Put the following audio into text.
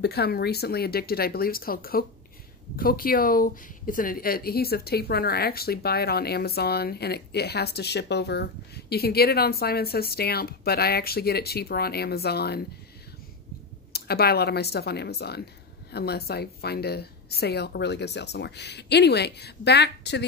Become recently addicted. I believe it's called Kokuyo. It's an adhesive tape runner. I actually buy it on Amazon, and it has to ship over. You can get it on Simon Says Stamp, but I actually get it cheaper on Amazon. I buy a lot of my stuff on Amazon, unless I find a sale, a really good sale somewhere. Anyway, back to the